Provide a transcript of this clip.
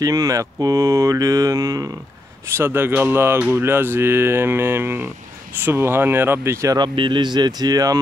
Mekulüm. Sadakallahul azim. Subhane rabbike rabbil izzeti.